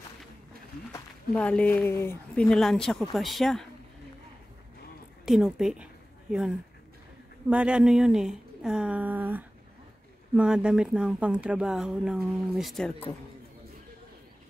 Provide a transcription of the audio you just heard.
Bale, pinalansya ko pa siya. Tinupi. Yun. Bale, ano yun eh. Mga damit ng pangtrabaho ng mister ko.